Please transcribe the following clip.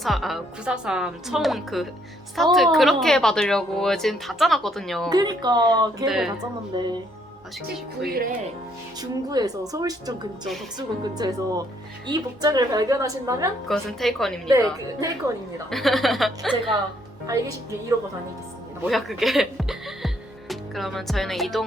943 처음 그 스타트 그렇게 받으려고 지금 다 짜놨거든요. 그러니까 계획을 다 짰는데 아쉽게 19일. 19일에 중구에서 서울시청 근처 덕수궁 근처에서 이 복장을 발견하신다면 그것은 테이크원입니다. 네, 그 테이크원입니다. 제가 알기 쉽게 이러고 다니겠습니다. 뭐야 그게? 그러면 저희는 이동.